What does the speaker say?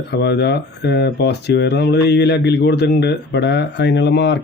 അപ്പോൾ അതാ positive wire നമ്മൾ ഈ ലെഗിലേക്ക് കൊടുത്തിട്ടുണ്ട്. ഇവിടെ അതിനുള്ള മാർക്ക്.